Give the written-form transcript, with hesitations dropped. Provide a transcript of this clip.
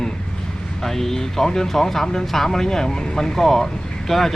ไอ้2 เดือน 2 3 เดือน 3อะไรเงี้ยมันก็น่าจะ